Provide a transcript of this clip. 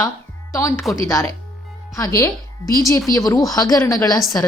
Taunt ಕೊಟ್ಟಿದ್ದಾರೆ. ಹಾಗೆ ಬಿಜೆಪಿಯವರು ಹಗರಣಗಳ.